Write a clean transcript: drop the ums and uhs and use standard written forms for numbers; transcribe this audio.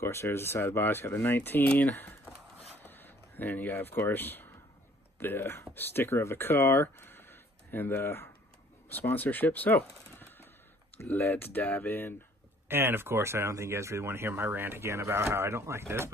Course, there's the side of the box, got the 19. And you got, of course, the sticker of the car and the sponsorship. So let's dive in. And of course, I don't think you guys really want to hear my rant again about how I don't like this.